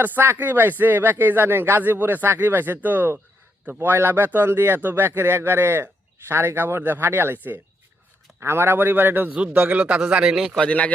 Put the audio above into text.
চাকরি পাইছে, বেকেই জানেন গাজীপুরে চাকরি পাইছে তো, তো পয়লা বেতন দিয়ে তো বেকের একবারে শাড়ি কাপড় দিয়ে ফাটিয়া লাইছে। আমার আবার এবার একটু যুদ্ধ গেল, তা তো জানিনি, কয়দিন আগে।